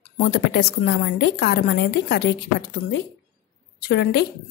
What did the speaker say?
మూత పెట్టేసుకుందామండి. కారం అనేది కర్రీకి పడుతుంది. చూడండి.